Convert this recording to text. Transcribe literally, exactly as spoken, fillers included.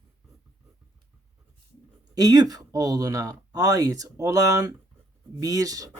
Eyüp oğluna ait olan bir